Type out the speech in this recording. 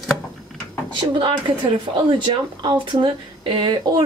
Şimdi bunu arka tarafa alacağım. Altını o